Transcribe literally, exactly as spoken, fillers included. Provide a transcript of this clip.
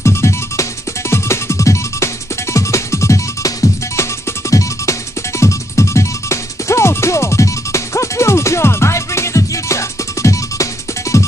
Total confusion. I bring you the future.